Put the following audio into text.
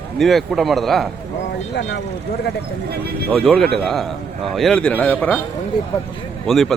ನೀವೇ ಕೂಟ ಮಾಡಿದ್ರಾ? ಇಲ್ಲ, ನಾವು ಜೋಡಗಡ್ಡೆ ತಂದಿದ್ದೀವಿ. ಓ, ಜೋಡ್ಗಟ್ಟೆದಾ? ಹಾಂ, ಏನು ಹೇಳ್ತೀರಣ್ಣ ವ್ಯಾಪಾರ? 1.20. 1.20.